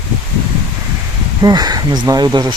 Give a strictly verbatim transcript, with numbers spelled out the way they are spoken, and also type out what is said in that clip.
Ох, не знаю даже.